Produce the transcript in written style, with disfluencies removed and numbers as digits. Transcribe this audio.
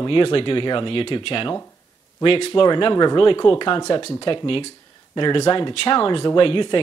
We usually do here on the YouTube channel. We explore a number of really cool concepts and techniques that are designed to challenge the way you think.